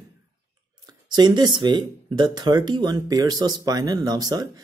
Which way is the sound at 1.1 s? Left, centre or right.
Centre.